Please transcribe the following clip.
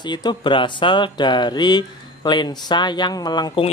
Itu berasal dari lensa yang melengkung.